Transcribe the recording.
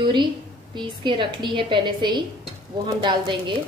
Puree piece के रख ली है पहले से ही, वो हम डाल देंगे।